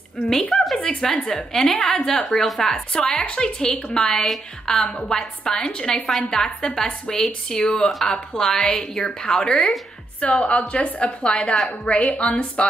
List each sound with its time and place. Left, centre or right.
0.5 s a sound: centre
0.8 s speech: centre
2.4 s speech: centre
2.7 s a woman's voice: centre
9.5 s speech: centre
10.4 s a woman's voice: left
11.2 s speech: centre
11.8 s a woman's voice: left